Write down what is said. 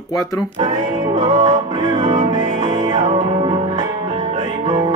4.